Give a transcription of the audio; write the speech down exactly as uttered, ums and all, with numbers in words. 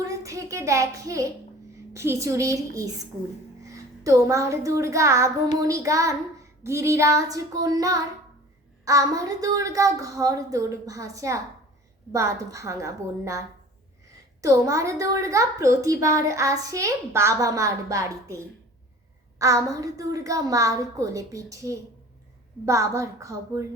থেকে দেখে খিচুড়ির স্কুল। তোমার দুর্গা আগমনী গান গিরিরাজ কন্যার, আমার দুর্গা ঘর দোর ভাষা বাঁধ ভাঙা বন্যার। তোমার দুর্গা প্রতিবার আসে বাবা মার বাড়িতে, আমার দুর্গা মার কোলে পিঠে বাবার খবর।